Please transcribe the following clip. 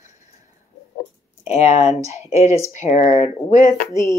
And it is paired with the